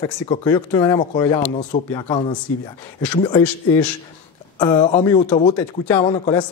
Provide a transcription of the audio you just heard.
Fekszik a kölyöktől, mert nem akar, hogy állandóan szopják, állandóan szívják. És amióta volt egy kutyám, annak a.